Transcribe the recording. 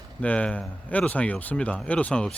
네, 애로사항이 없습니다. 애로사항 없이.